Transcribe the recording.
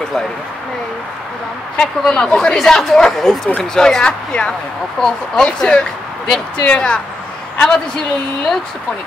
Begeleider, hè? Nee, hoe dan? Gekko wil altijd Organisator. Hoofdorganisatie. Oh ja, ja. Of Directeur. Directeur. Ja. En wat is jullie leukste pony?